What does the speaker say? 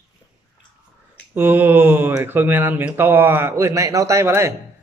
Ôi, Khôi Nguyên ăn miếng to. Ôi, này đau tay vào đây.